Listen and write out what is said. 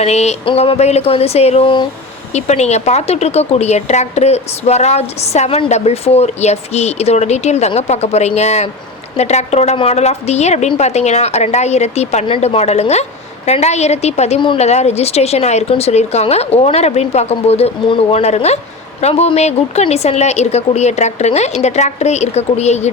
உங்கள் மொபைலுக்கு வந்து சேரும். இப்போ நீங்கள் பார்த்துட்ருக்கக்கூடிய tractor Swaraj 744 FE. இதோட டீட்டெயில் தாங்க பார்க்க போகிறீங்க. இந்த டிராக்டரோட model of the year அப்படின்னு பார்த்தீங்கன்னா 2012 மாடலுங்க. 2013இல் தான் ரிஜிஸ்ட்ரேஷன் ஆயிருக்குன்னு சொல்லியிருக்காங்க. ஓனர் அப்படின்னு பார்க்கும்போது மூணு ஓனருங்க. ரொம்பவுமே குட் கண்டிஷனில் இருக்கக்கூடிய டிராக்டருங்க. இந்த டிராக்டர் இருக்கக்கூடிய